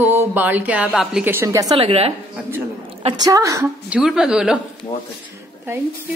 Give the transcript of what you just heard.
तो बाल cab application कैसा लग रहा है? अच्छा लग रहा है। अच्छा, झूठ मत बोलो। बहुत अच्छा। Thank you.